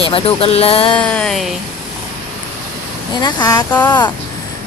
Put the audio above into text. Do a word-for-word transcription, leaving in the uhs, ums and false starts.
มาดูกันเลย นี่นะคะก็